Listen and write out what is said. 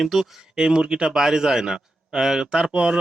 কিন্তু এই মুরগিটা বাইরে যায় না। তারপর।